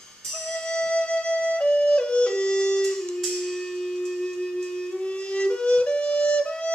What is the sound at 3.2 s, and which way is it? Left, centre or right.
Music, centre.